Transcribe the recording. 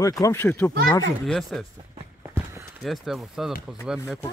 Ove komšije tu pomažu? Jeste, jeste. Jeste, evo, sada pozovem nekog.